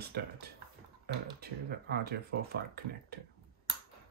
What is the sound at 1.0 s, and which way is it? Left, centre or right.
Speech, right.